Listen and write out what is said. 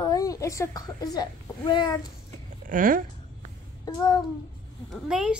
It's a red. The lace.